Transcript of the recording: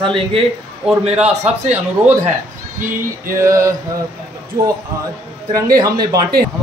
लेंगे। और मेरा सबसे अनुरोध है कि जो तिरंगे हमने बांटे।